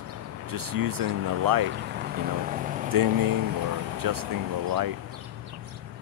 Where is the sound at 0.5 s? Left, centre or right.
Right.